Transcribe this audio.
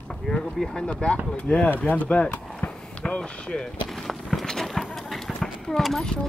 You gotta go behind the back like Yeah, behind the back. No shit. Bro, my shoulder.